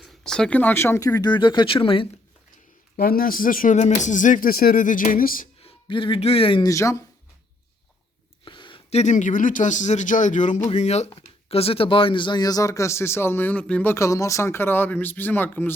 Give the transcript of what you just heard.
Sakın akşamki videoyu da kaçırmayın. Benden size söylemesi zevkle seyredeceğiniz bir video yayınlayacağım. Dediğim gibi lütfen size rica ediyorum. Bugün ya gazete bayinizden Yazar Gazetesi almayı unutmayın. Bakalım Hasan Kara abimiz bizim hakkımızda.